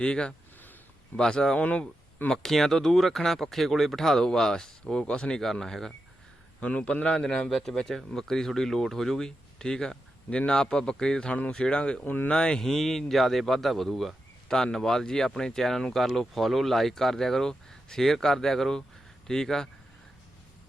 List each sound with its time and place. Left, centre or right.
0.0 s a man's voice: centre
1.5 s a man's voice: left
2.3 s speech: centre
5.4 s speech: centre
6.6 s a man's voice: left
7.5 s a man's voice: centre; by 11.9 s left
12.0 s speech: left
12.3 s speech: centre